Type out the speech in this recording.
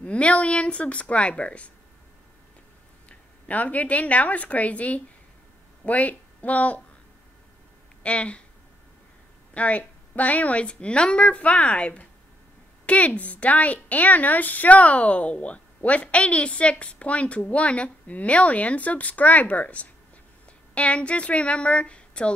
Million subscribers. Now, if you think that was crazy, wait, well, eh. Alright, but anyways, number 5, Kids Diana Show, with 86.1 million subscribers. And just remember to